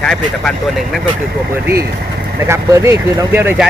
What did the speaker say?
ช้ผลิตภัณฑ์ตัวหนึ่งนั่นก็คือตัวเบอร์รี่นะครับเบอร์รี่คือน้องเบี้ยวได้ใช้